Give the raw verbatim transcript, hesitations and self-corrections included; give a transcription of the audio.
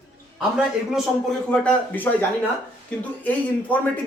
আমরা এগুলো সম্পর্কে খুব একটা বিষয় জানি না, কিন্তু এই ইনফরমেটিভ।